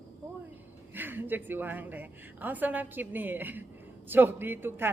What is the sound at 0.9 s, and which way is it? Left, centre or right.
A man's voice, centre.